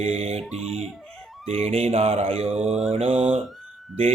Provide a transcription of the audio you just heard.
भेटी तेणे नारायण.